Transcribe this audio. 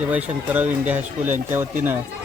Shankarrao India high school यांच्या वतीनं.